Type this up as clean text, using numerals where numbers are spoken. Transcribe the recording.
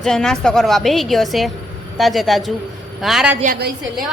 નાસ્તો કરવા બેસી ગયો છે તાજે તાજું. આરાધ્યા ગઈ છે લેવા.